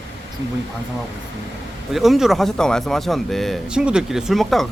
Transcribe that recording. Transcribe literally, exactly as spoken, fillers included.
충분히 반성하고 있습니다. 이제 음주를 하셨다고 말씀하셨는데 친구들끼리 술 먹다가.